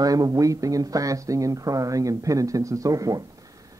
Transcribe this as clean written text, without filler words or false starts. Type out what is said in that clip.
Of weeping and fasting and crying and penitence and so forth.